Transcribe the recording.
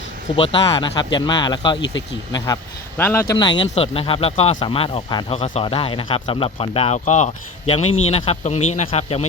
คูโบต้านะครับยันมาแล้วก็อิเซกินะครับร้านเราจำหน่ายเงินสดนะครับ แล้วก็สามารถออกผ่านธกสได้นะครับสำหรับผ่อนดาวก็ยังไม่มีนะครับตรงนี้นะครับยังไม่